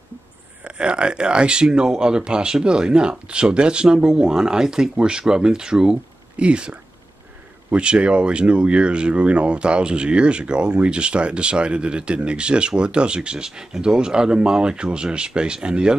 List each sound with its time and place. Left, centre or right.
0.7 s speech: right